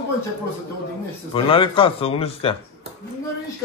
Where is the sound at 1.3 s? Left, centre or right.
Centre.